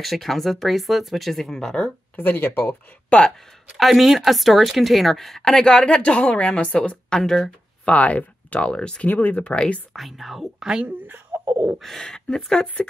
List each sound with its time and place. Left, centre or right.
0.0 s speech: centre
2.1 s speech: left
2.6 s speech: left
3.7 s a woman's voice: centre; by 7.2 s left
7.2 s a woman's voice: centre
7.8 s speech: left
9.0 s speech: left
9.4 s speech: left
9.9 s speech: centre
11.0 s speech: right
11.8 s a woman's voice: centre